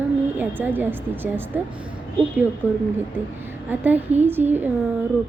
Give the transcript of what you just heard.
मी याचा जास्तीत जास्त उपयोग करून घेते. आता ही जी रोप.